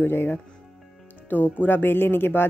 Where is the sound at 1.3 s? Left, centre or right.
Left.